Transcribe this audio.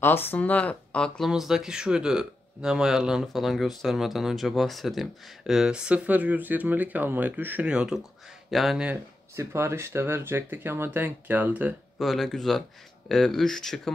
Aslında aklımızdaki şuydu. Nem ayarlarını falan göstermeden önce bahsedeyim. 0-120'lik almayı düşünüyorduk. Yani sipariş de verecektik ama denk geldi. Böyle güzel. 3 çıkım.